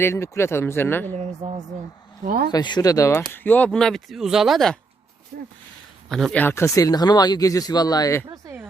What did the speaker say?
Elimde kul atalım üzerine. Elememiz lazım. Ha? Bakın şurada da var. Yo, bunlar bir uzala da. Anam arkası elinde hanım gibi geziyorsun vallahi. Burası ya.